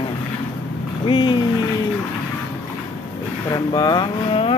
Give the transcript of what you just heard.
Wih, keren banget.